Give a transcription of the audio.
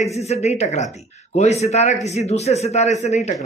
Galaxy से नहीं टकराती, कोई सितारा किसी दूसरे सितारे से नहीं टकराता।